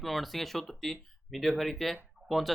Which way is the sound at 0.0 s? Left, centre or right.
Centre.